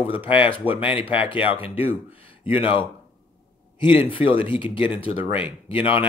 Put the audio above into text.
Over the past what Manny Pacquiao can do, you know, he didn't feel that he could get into the ring, you know, and